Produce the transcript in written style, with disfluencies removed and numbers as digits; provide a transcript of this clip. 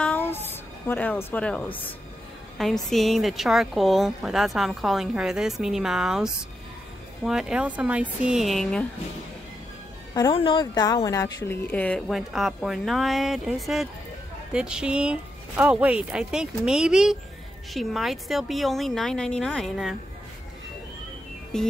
Mouse. What else? What else? I'm seeing the charcoal, or that's how I'm calling her, this Minnie Mouse. What else am I seeing? I don't know if that one actually it went up or not. Is it? Did she? Oh wait, I think maybe she might still be only $9.99. The